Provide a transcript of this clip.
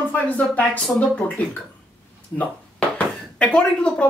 5 is the tax on the total income. Now, according to the